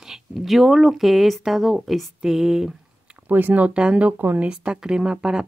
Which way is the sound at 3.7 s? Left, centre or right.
Right.